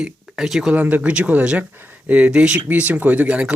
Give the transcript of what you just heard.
Erkek olan da gıcık olacak. Değişik bir isim koyduk. Yani.